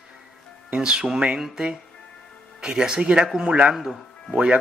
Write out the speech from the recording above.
En su mente quería seguir acumulando. Voy a